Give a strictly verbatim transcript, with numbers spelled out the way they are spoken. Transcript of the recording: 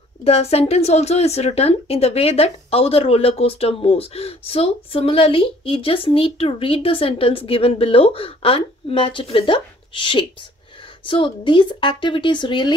The sentence also is written in the way that how the roller coaster moves. So similarly, you just need to read the sentence given below and match it with the shapes. So these activities really